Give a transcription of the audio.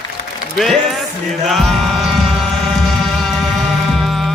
Без следа.